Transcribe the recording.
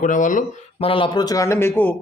వాళ్ళు మనల్ని అప్రోచ్ కాండి. మీకు.